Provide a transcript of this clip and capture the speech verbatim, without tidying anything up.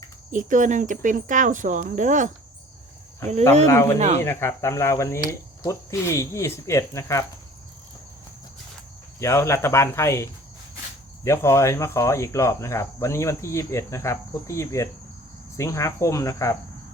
อีกตัวหนึ่งจะเป็นเก้าสองเด้ออย่าลืม ตำราวันนี้นะครับตำราวันนี้พุธที่ ยี่สิบเอ็ด นะครับ เดี๋ยวรัฐบาลไทย เดี๋ยวคอยมาขออีกรอบนะครับ วันนี้วันที่ ยี่สิบเอ็ด นะครับ พุธที่ ยี่สิบเอ็ด สิงหาคมนะครับ